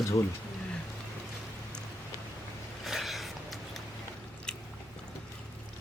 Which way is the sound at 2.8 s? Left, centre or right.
Centre.